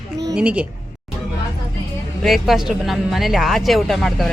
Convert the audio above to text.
ನಿನಗೆ ಬ್ರೇಕ್ಫಾಸ್ಟ್. ನಮ್ಮ ಮನೇಲಿ ಆಚೆ ಊಟ ಮಾಡ್ತವ್ರೆ.